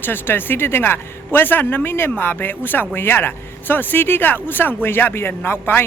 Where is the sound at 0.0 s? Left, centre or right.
Left.